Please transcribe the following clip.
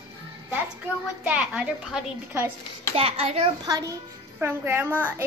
Let's go with that other putty because that other putty from Grandma